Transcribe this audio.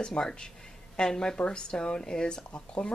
March, and my birthstone is aquamarine.